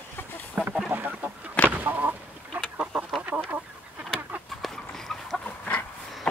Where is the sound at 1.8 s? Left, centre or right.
Right.